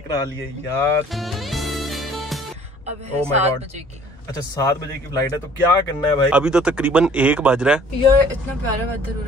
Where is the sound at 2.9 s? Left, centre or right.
Right.